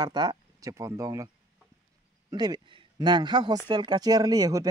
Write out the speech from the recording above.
Ta chepondonglo. Ante nang ha hostel kacharli ahut pen.